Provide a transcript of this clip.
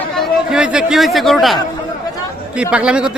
কি হয়েছে, কি হয়েছে গরুটা? কি পাগলামি করতে?